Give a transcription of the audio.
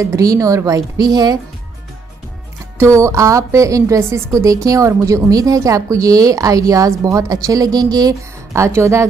Green और white भी है। तो आप इन ड्रेसेस को देखें और मुझे उम्मीद है कि आपको ये आइडियाज़ बहुत अच्छे लगेंगे। 14।